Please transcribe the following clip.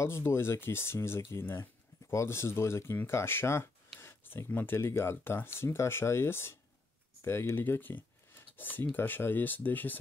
Qual dos dois aqui, cinza aqui, né? Qual desses dois aqui encaixar, você tem que manter ligado, tá? Se encaixar esse, pega e liga aqui. Se encaixar esse, deixa esse.